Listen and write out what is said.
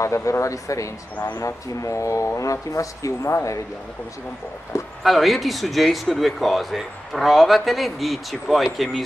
Davvero la differenza, no? Un'ottima schiuma e vediamo come si comporta. Allora io ti suggerisco due cose, provatele, dici poi che